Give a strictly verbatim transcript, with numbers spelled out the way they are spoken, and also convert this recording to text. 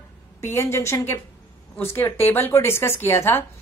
PN junction के उसके table को डिस्कस किया था।